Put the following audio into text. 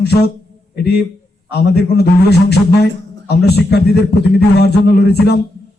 সংসদ, এটি আমাদের কোনো দলীয় সংসদ নয়। আমরা শিক্ষার্থীদের প্রতিনিধি হওয়ার জন্য লড়েছিলাম।